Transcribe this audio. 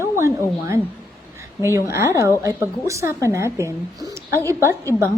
101. Ngayong araw ay pag-uusapan natin ang iba't ibang